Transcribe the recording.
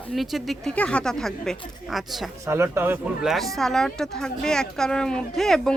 নিচের দিক থেকে হাতা থাকবে। আচ্ছা, সালোয়ারটা হবে ফুল ব্ল্যাক। সালোয়ারটা থাকবে এক কালারের মধ্যে এবং।